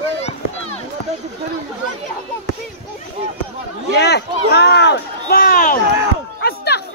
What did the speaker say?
Yeah, foul! Foul!